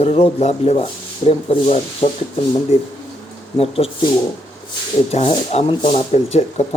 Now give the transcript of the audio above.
દરરોજ લાભ લેવા પ્રેમ પરિવાર સકીર્તન મંદિરના ટ્રસ્ટીઓ એ જાહેર આમંત્રણ આપેલ છે. કથા.